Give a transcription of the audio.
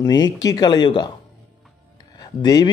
നീക്കിക്കളയുക.